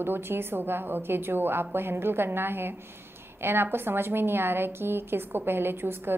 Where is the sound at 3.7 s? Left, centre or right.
Right.